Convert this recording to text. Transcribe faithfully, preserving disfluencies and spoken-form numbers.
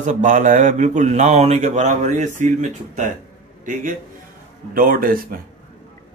सा बाल आया हुआ है, बिल्कुल ना होने के बराबर, ये सील में छुपता है, ठीक है। डॉट है इसमें।